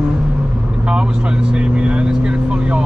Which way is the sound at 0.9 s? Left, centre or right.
Right.